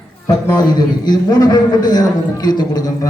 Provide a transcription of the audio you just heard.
பத்மாவதி தேவி. இது 3 பேருக்கு மட்டும் ஏன் நம்ம முக்கியத்துவம் கொடுக்கின்றோம்?